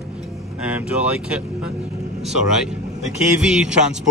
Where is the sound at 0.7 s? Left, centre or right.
Centre.